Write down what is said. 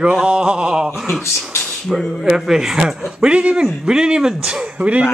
Oh. We didn't even.